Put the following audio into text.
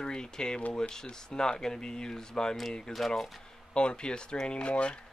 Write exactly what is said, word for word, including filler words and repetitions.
three cable, which is not gonna be used by me 'cause I don't own a P S three anymore.